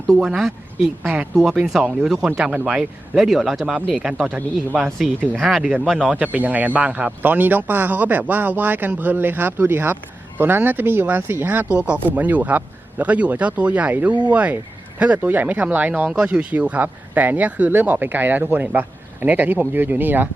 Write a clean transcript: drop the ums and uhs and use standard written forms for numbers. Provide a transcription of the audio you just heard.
ตัวนะ อีก 8 ตัวเป็น 2 นิ้วทุกคนจำกันไว้ แล้วเดี๋ยวเราจะมาอัปเดตกันต่อจากนี้อีกประมาณ4-5 เดือนว่าน้องจะเป็นยังไงกันบ้างครับ ตอนนี้น้องปลาเขาก็แบบว่าว่ายกันเพลินเลยครับดูดิครับตัวนั้นน่าจะมีอยู่ประมาณ4-5 ตัวเกาะกลุ่มมันอยู่ครับ แล้วก็อยู่กับเจ้าตัวใหญ่ด้วย ถ้าเกิดตัวใหญ่ไม่ทำร้ายน้องก็ชิวๆครับ แต่เนี่ยคือเริ่มออกไปไกลแล้วทุกคนเห็นปะอันนี้จากที่ผมยืนอยู่นี่นะ